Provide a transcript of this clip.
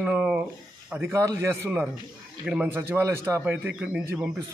అధికారులు చేస్తున్నారు. ఇక్కడ మన సచివాలయ స్టాఫ్ అయితే ఇక్కడి నుంచి పంపిస్తున్నారు.